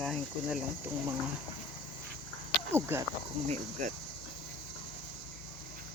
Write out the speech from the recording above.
Unahin ko na lang tong mga ugat kung may ugat.